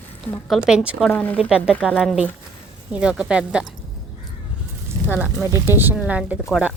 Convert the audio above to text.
మొక్కలు పెంచుకోవడం అనేది పెద్ద కళ అండి. ఇది ఒక పెద్ద కళ, మెడిటేషన్ లాంటిది కూడా.